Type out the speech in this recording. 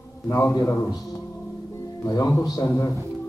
Now Belarus. My uncle Sender.